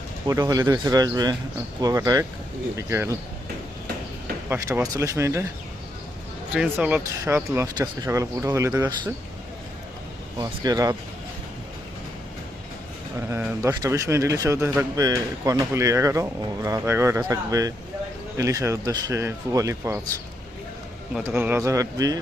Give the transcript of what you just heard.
পটুয়াখালী থেকে ছেড়ে আসবে কুয়াকাটা 1 বিকেল 5টা 45 মিনিটে। প্রিন্স আওলাদ 7 লঞ্চটি আজকে সকালে পটুয়াখালী থেকে আসছে ও আজকে রাত 10টা 20 মিনিট ইলিশের উদ্দেশ্যে থাকবে কর্ণফুলী 11 ও রাত 11টা থাকবে ইলিশের উদ্দেশ্যে পূবালী 5। গতকাল রাজারহাট বি।